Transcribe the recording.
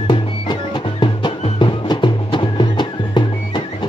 (no speech)